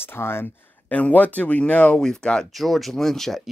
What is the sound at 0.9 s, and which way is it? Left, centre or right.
Speech, left.